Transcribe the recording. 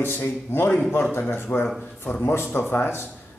Say more important as well for most of us.